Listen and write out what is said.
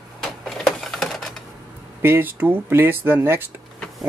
Page 2, place the next.